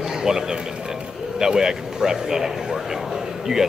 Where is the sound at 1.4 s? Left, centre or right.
Centre.